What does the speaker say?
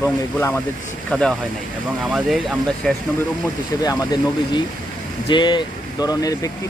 এবং এগুলো আমাদের শিক্ষা দেওয়া হয় নাই। এবং আমরা শেষ নবীর উম্মত হিসেবে আমাদের নবীজি যে ধরনের ব্যক্তি।